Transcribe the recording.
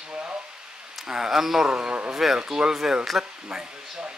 A nawr vel kual vel tlat mai.